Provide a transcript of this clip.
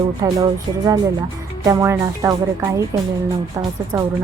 उठायला उशीर झालेला, त्यामुळे नाश्ता वगैरे काही केलेला नव्हता. असंच आवरून.